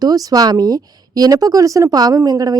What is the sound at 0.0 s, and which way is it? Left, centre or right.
A woman's voice, right.